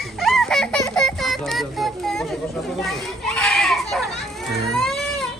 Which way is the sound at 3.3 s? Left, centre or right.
Centre.